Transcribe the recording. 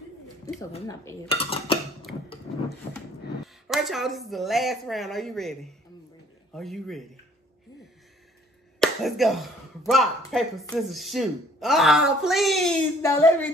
It's okay, I'm not bad. All right, y'all, this is the last round. Are you ready? I'm ready. Are you ready? Yes. Let's go. Rock, paper, scissors, shoot. Oh, please. No, let me.